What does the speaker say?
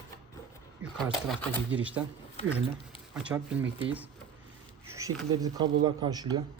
Yukarı taraftaki girişten ürünü açabilmekteyiz. Şu şekilde bizi kablolar karşılıyor.